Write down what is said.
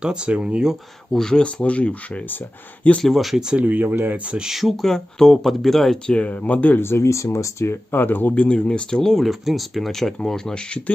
Репутация у нее уже сложившаяся. Если вашей целью является щука, то подбирайте модель в зависимости от глубины в месте ловли. В принципе, начать можно с 14.